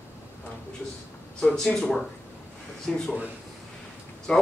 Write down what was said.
Which is, so it seems to work. It seems to work. So I